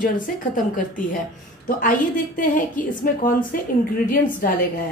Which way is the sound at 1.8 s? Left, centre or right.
Left.